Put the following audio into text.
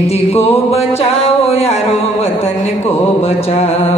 को बचाओ यारो, वतन को बचाओ।